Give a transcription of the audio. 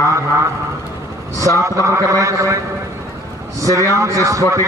7 number का match Shreyansh sporting.